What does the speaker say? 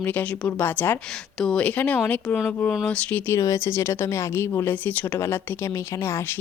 কাশীপুর বাজার। তো এখানে অনেক পুরনো পুরনো স্মৃতি রয়েছে, যেটা তো আমি আগেই বলেছি, ছোটোবেলার থেকে আমি এখানে আসি।